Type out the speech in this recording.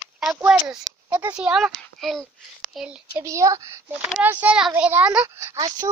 Acuérdense, este se llama el video de Prócer Verano Azul.